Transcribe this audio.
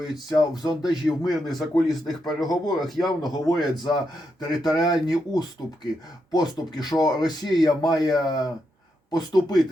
В зондажі в мирних закулісних переговорах явно говорять за територіальні уступки, поступки, що Росія має поступити.